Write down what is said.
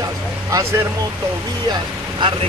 A hacer motovías, a